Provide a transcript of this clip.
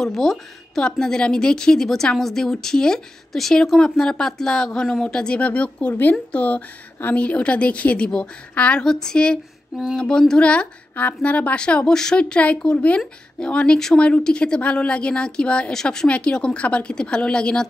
করব, তো আপনাদের আমি দেখিয়ে দিব চামচ দিয়ে উঠিয়ে। তো সেরকম আপনারা পাতলা ঘন মোটা যেভাবে হোক করবেন, তো আমি ওটা দেখিয়ে দিব। আর হচ্ছে বন্ধুরা, আপনারা বাসায় অবশ্যই ট্রাই করবেন। অনেক সময় রুটি খেতে ভালো লাগে না, কিংবা সবসময় একই রকম খাবার খেতে ভালো লাগে না।